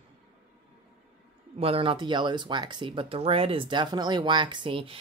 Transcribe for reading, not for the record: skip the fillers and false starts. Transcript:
Whether or not the yellow is waxy, but the red is definitely waxy.